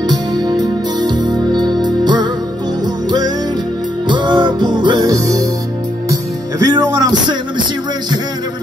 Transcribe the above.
Purple rain, purple rain. If you know what I'm saying, let me see you raise your hand, everybody.